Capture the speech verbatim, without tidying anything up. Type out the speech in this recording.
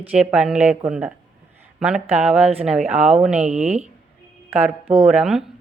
ఇచ్చే పని లేకుండా. మనకు కావాల్సినవి ఆవు నెయ్యి, కర్పూరం.